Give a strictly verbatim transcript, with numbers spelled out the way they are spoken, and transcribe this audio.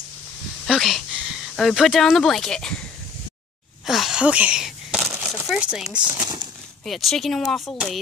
Okay, let me put down the blanket. Uh, okay, so first things, we got chicken and waffle Lay's.